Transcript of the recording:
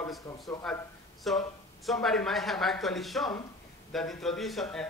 Always comes. So somebody might have actually shown that introduce